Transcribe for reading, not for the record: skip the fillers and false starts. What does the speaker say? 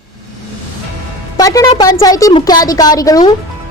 ಪಟ್ಟಣ ಪಂಚಾಯಿತಿ ಮುಖ್ಯಾಧಿಕಾರಿಗಳು.